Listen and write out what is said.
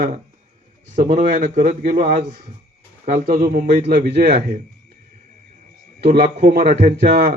समन्वयानं करत गेलो. आज कालचा जो मुंबईतला विजय आहे तो लाखो मराठ्यांच्या.